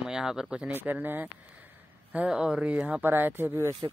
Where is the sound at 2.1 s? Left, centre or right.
Centre; by 3.7 s right.